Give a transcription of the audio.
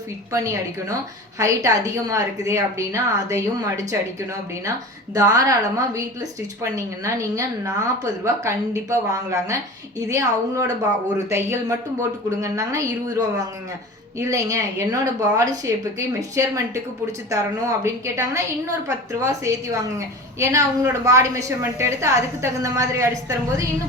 Fit பண்ணி அடிக்கணும். Height அதிகமாக இருக்குது அப்படின்னா அதையும் மடித்து அடிக்கணும் அப்படின்னா தாராளமாக வீட்டில் ஸ்டிச் பண்ணிங்கன்னா நீங்கள் 40 ரூபா கண்டிப்பாக வாங்கலாங்க. இதே அவங்களோட ஒரு தையல் மட்டும் போட்டு கொடுங்கன்னாங்கன்னா 20 ரூபா வாங்குங்க. இல்லைங்க, என்னோட பாடி ஷேப்புக்கு மெஷர்மெண்ட்டுக்கு பிடிச்சி தரணும் அப்படின்னு கேட்டாங்கன்னா இன்னொரு 10 ரூபா சேர்த்தி வாங்குங்க. ஏன்னா அவங்களோட பாடி மெஷர்மெண்ட் எடுத்து அதுக்கு தகுந்த மாதிரி அடிச்சு தரும்போது இன்னும்.